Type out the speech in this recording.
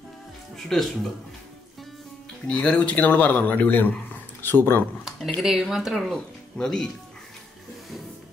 പക്ഷെ ടേസ്റ്റ് ഉണ്ട്. പിന്നെ ഈ കറി ഉച്ചയ്ക്ക് നമ്മൾ പറഞ്ഞതാണ്, അടിപൊളിയാണ്, സൂപ്പറാണ്. എന്റെ ഗ്രേവി മാത്രമേ ഉള്ളൂ, മതി.